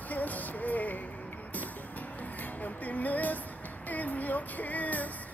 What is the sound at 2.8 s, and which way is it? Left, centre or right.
Music, left.